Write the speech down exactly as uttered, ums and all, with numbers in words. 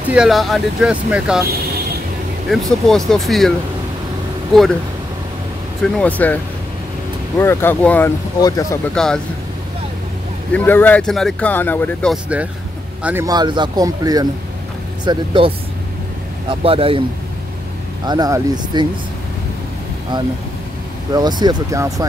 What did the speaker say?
Tailor and the dressmaker, him supposed to feel good if you know say work a go on out there, so because him the right in the corner where the dust there, and him always a complain say the dust a bother him and all these things. And we will see if we can find.